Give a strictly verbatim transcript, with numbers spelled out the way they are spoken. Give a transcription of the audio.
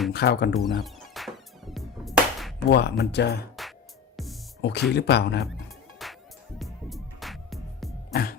งข้าวกันดูนะครับ ว่ามันจะ โอเคหรือเปล่านะครับ อ่ะ